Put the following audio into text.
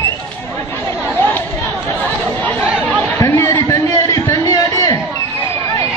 தண்ணி அடி, தண்ணி அடி, தண்ணி அடி.